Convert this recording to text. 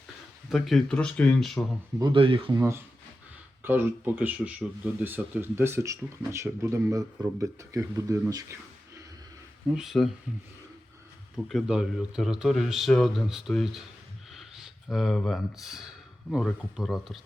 Такий трошки іншого. Буде їх у нас, кажуть, поки що, що до 10, 10 штук, наче будемо ми робити таких будиночків. Ну все. Покидаю я територію. Ще один стоїть венц. Ну, рекуператор.